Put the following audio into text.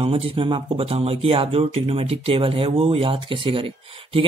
जिसमें मैं आपको बताऊंगा कि आप जो ट्रिग्नोमेट्रिक टेबल है वो याद कैसे करें, ठीक है।